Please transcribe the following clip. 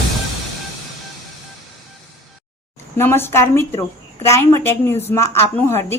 નમસ્કાર મિત્રો, crime attack ન્યૂઝમાં આપનું હાર્દિક.